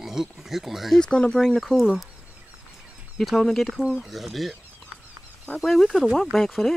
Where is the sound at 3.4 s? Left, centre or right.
Centre.